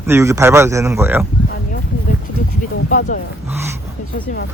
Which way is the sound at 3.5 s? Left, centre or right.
Centre.